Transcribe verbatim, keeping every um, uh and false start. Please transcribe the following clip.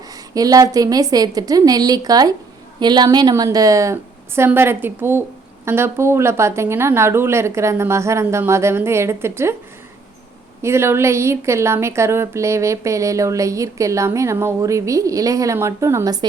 எல்லாத்தையுமே சேர்த்துட்டு நெல்லிக்காய் எல்லாமே நம்ம இந்த செம்பருத்தி பூ, அந்த பூவில் பார்த்திங்கன்னா நடுவில் இருக்கிற அந்த மகரந்தம் அதை வந்து எடுத்துட்டு இதில் உள்ள ஈர்க்கு எல்லாமே, கருவேப்பிலை வேப்ப இலையில் உள்ள ஈர்க்கு எல்லாமே நம்ம உருவி இலைகளை மட்டும் நம்ம சே.